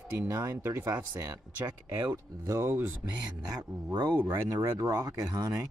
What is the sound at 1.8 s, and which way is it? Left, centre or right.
Speech, right.